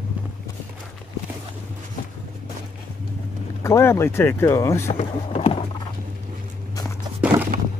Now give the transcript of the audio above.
Gladly take those.